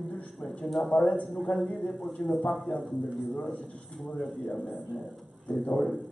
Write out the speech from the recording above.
Ndryshme që në aparencë nuk kanë lidhje, por që në fakt janë të ndërlidhura, siç është kinematografia me territorin.